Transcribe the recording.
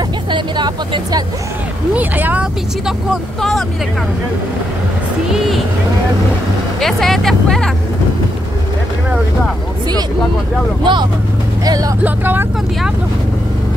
Es que se le miraba potencial. Mira, allá va un bichito con todo, mire, cabrón. Sí. Ese es de afuera. El primero que está. Sí. No, el otro van con diablo.